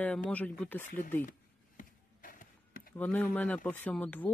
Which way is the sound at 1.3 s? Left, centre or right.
Left.